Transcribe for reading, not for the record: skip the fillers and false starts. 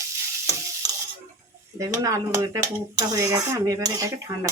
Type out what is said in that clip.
দেখুন আলুর এটা পুরটা হয়ে গেছে। আমি এবার এটাকে ঠান্ডা।